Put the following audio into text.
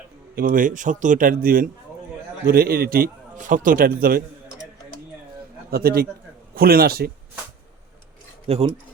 এভাবে শক্ত করে টাইট দিবেন, ধরে এটি শক্ত করে টাইট দিতে হবে যাতে এটি খুলে না আসে। দেখুন।